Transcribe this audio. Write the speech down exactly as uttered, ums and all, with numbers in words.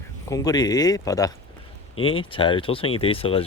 콘크리트 바닥이 잘 조성이 돼 있어 가지고.